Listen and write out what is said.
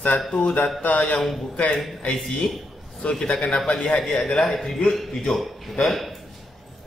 Satu data yang bukan IC, so kita akan dapat lihat dia adalah attribute 7, betul?